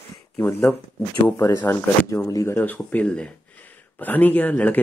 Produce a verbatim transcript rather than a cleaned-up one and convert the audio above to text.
कि मतलब जो परेशान करे, जो उंगली करे उसको पेल दे। पता नहीं क्या लड़के।